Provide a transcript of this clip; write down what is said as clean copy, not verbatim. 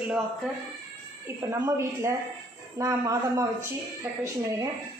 Lock இப்போ நம்ம வீட்டில் நான் மாதம்மா வச்சு டெக்கரேஷன் பண்ணியிருக்கேன்.